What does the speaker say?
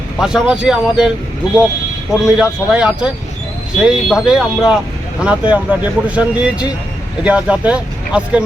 পাশাপাশি আমাদের যুবক কর্মীরা সবাই আছে, সেইভাবে আমরা থানাতে আমরা ডেপুটেশন দিয়েছি, এটা যাতে আজকে।